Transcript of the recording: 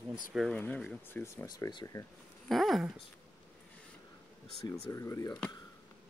One spare one. There we go. See, this is my spacer here. Ah. Just seals everybody up.